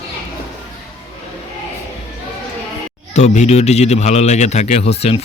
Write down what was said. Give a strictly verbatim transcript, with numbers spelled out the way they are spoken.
তো ভিডিওটি যদি ভালো লেগে থাকে হোসেন।